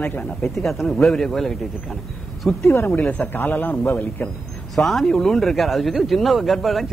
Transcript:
நினைக்கலாம், நான் பைத்தியக்காரத்தனம் இவ்வளவு பெரிய கோயிலை கட்டி வச்சிருக்காங்க, சுத்தி வர முடியல சார், காலெல்லாம் ரொம்ப வலிக்கிறது. சுவாமி உள்ளூன்னு இருக்கார், அதை சுத்தி சின்ன ஒரு கர்ப்பம்.